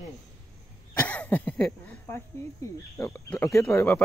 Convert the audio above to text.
Apa sih? Oke, Bapak.